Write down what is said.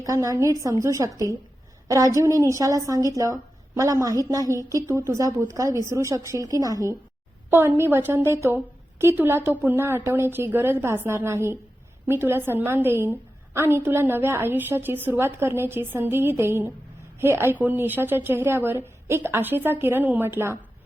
एकमेकांना नीट समजू शकतील. राजीवने निशाला सांगितलं, मला माहीत नाही की तू तुझा भूतकाळ विसरू शकशील की नाही, पण मी वचन देतो की तुला तो पुन्हा आठवण्याची गरज भासणार नाही. मी तुला सन्मान देईन आणि तुला नव्या आयुष्याची सुरुवात करण्याची संधीही देईन. हे ऐकून निशाच्या चेहऱ्यावर एक आशेचा किरण उमटला.